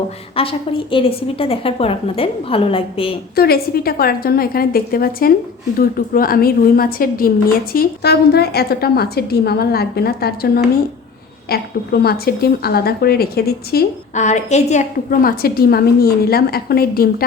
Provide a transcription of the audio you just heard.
আশা করি এই রেসিপিটা দেখার পর আপনাদের ভালো লাগবে। তো রেসিপিটা করার জন্য এখানে দেখতে পাচ্ছেন দুই টুকরো আমি রুই মাছের ডিম নিয়েছি। তবে বন্ধুরা, এতটা মাছের ডিম আমার লাগবে না, তার জন্য আমি এক টুকরো মাছের ডিম আলাদা করে রেখে দিচ্ছি। আর এই যে এক টুকরো মাছের ডিম আমি নিয়ে নিলাম, এখন এই ডিমটা